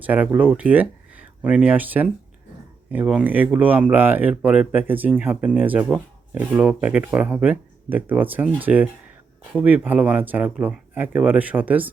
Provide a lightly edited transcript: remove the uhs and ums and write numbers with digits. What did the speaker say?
চারাগুলো উঠিয়ে উনি নিয়ে আসছেন এবং এগুলো আমরা এরপরে প্যাকেজিং হাবে নিয়ে যাব। এগুলো প্যাকেট করা হবে। দেখতে পাচ্ছেন যে খুবই ভালো মানের চারাগুলো, একেবারে সতেজ।